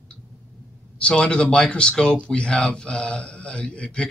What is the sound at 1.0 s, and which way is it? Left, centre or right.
A man's voice, left.